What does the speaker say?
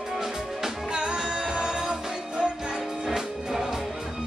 I wait for night to come.